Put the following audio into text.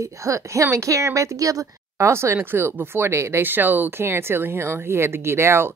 Him and Karen back together. Also in the clip before that, they showed Karen telling him he had to get out.